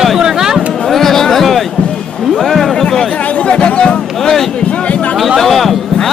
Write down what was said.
করে না।